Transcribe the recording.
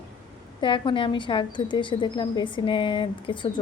তো এখনই আমি শাক ধুতে এসে দেখলাম বেসিনে কিছু।